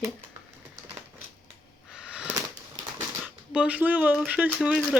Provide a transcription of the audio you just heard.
Можливо, щось виграю.